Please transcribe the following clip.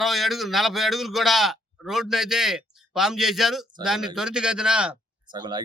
60 అడుగులు 40 అడుగులు కూడా రోడ్డును అయితే ఫామ్ చేశారు. దాన్ని త్వరితగతిన.